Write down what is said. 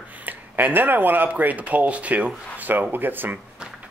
And then I want to upgrade the poles too, so we'll get some.